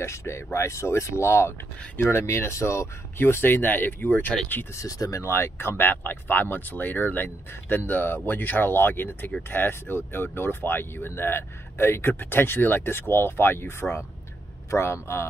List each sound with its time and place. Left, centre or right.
0.0 s speech: left
3.2 s speech: left
4.7 s speech: left
5.3 s speech: left